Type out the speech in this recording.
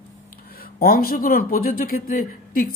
অংশগ্রহণ প্রযোজ্য ক্ষেত্রে টিক।